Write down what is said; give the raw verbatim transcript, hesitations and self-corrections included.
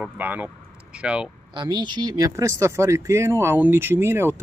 Urbano. Ciao. Amici, mi appresto a fare il pieno a undicimilaottocento.